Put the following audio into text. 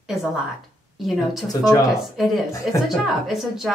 is a lot, you know, to It's a focus. Job. It is. It's a job. It's a job.